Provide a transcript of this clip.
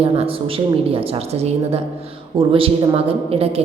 Social media ചർച്ച ചെയ്യുന്നത്. ഉർവശിയുടെ മകൻ ഇടയ്ക്ക്.